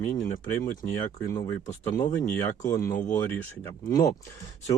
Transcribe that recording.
Не приймуть ніякої нової постанови, ніякого нового рішення. Но